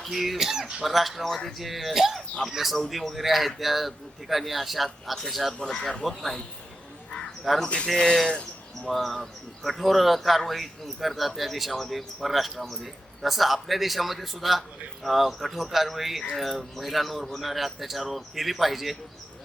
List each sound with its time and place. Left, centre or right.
0.0 s speech: centre
5.6 s speech: centre
6.1 s speech: centre
7.4 s speech: centre
8.0 s speech: centre
8.9 s speech: centre